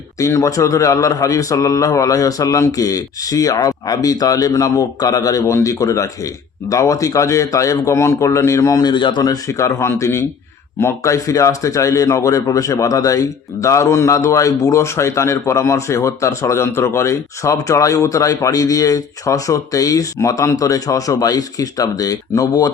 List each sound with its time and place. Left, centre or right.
0.2 s a man's voice: left
8.9 s speech: left
9.5 s speech: left